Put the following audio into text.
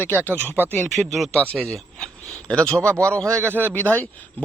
থেকে একটা ঝোপা 3 ফিট দূরত্ব আছে। এই যে এটা ঝোপা বড় হয়ে গেছে বিধায়।